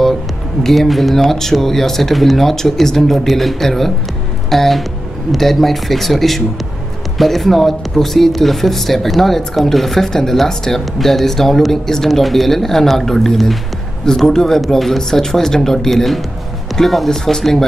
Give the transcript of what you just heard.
Game will not show, your setup will not show isdom.dll error, and that might fix your issue. But if not, proceed to the fifth step. Now let's come to the fifth and the last step, that is downloading isdom.dll and arc.dll. Just go to your web browser, search for isdom.dll, click on this first link by